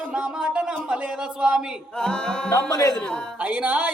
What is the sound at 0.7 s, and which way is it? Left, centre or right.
Speech, right.